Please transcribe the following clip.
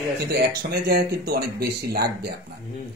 কিন্তু এক সময় যায় কিন্তু অনেক বেশি লাগবে আপনার।